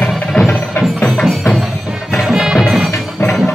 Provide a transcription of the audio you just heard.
(no speech)